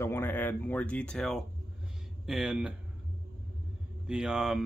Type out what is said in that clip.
I want to add more detail in the